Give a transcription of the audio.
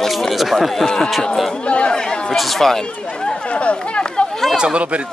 For this part of the trip, though, which is fine. It's a little bit.